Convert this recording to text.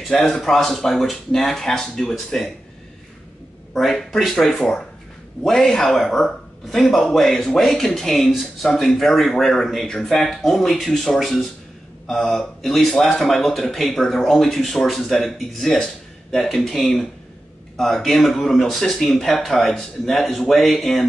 That is the process by which NAC has to do its thing, right? Pretty straightforward. Whey, however, the thing about whey is whey contains something very rare in nature. In fact, only two sources, at least last time I looked at a paper, there were only two sources that exist that contain gamma-glutamylcysteine peptides, and that is whey and